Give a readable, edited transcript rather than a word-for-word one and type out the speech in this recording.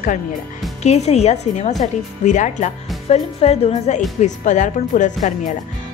मिळाला. केसरी या सिनेमासाठी विराटला फिल्मफेअर 2021 पदार्पण पुरस्कार मिळाला.